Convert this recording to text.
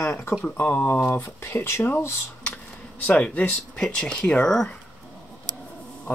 A couple of pictures. So this picture here.